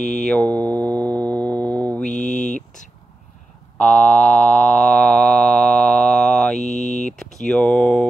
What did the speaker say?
O, eat, I, eat, pio.